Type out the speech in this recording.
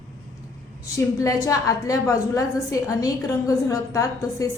शिंपल्याच्या आतल्या बाजूला जसे अनेक रंग झळकतात, तसे.